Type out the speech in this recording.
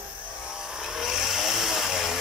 (no speech)